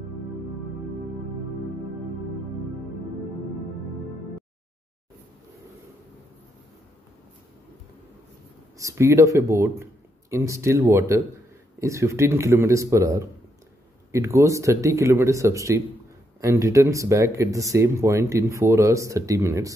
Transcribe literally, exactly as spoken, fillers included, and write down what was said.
Speed of a boat in still water is fifteen kilometers per hour. It goes thirty kilometers upstream and returns back at the same point in four hours thirty minutes.